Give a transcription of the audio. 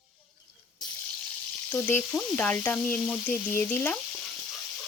তো দেখুন, ডালটা আমি এর মধ্যে দিয়ে দিলাম।